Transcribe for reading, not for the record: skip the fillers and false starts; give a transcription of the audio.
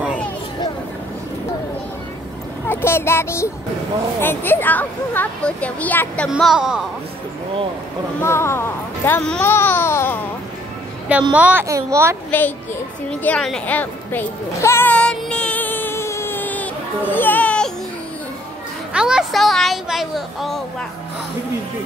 Okay, Daddy. And this all for my birthday. We at the mall. It's the mall. Mall. The mall. The mall in Las Vegas. We get on the elevator. Penny! Yay! I was so I will all wow. Look at these big.